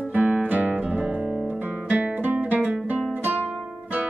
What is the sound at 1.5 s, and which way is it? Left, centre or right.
Guitar, right.